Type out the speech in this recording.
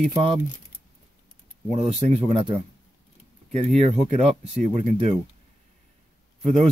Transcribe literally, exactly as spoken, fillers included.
Key fob. One of those things we're gonna have to get it here, hook it up, see what it can do. For those